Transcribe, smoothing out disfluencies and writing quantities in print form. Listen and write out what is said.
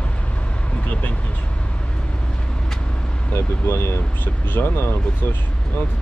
Mikropęknięć. Tak jakby była, nie wiem, przegrzana albo coś. No.